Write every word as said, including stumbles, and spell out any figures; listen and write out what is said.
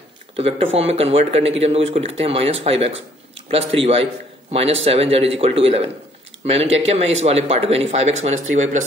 तो vector form में convert करने के लिए हम लोग इसको लिखते हैं minus five x plus three y minus seven z is equal to eleven. मैंने क्या किया, मैं इस वाले पार्ट को यानी five x minus three y plus.